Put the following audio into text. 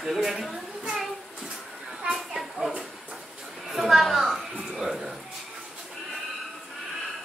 吃完了。肚子饿了。